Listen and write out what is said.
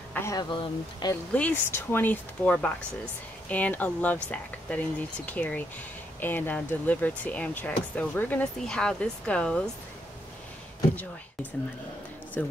I have at least 24 boxes and a Lovesac that I need to carry and deliver to Amtrak. So we're gonna see how this goes. Enjoy. Some money. So